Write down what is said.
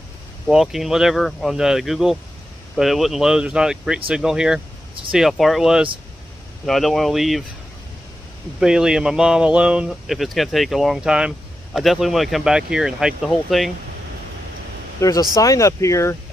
Walking, whatever, on the Google, but it wouldn't load. There's not a great signal here to see how far it was. You know, I don't want to leave Bailey and my mom alone if it's going to take a long time. I definitely want to come back here and hike the whole thing. There's a sign up here.